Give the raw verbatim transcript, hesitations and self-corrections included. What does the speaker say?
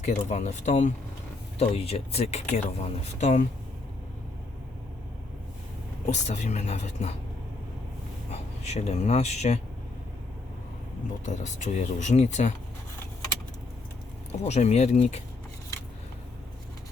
Kierowane w tą, to idzie cyk kierowane w tą. Ustawimy nawet na siedemnaście, bo teraz czuję różnicę. Włożę miernik.